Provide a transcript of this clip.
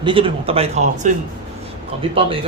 นี่จะเป็นผงตะไบทองซึ่ง ของพี่ป้อมเอง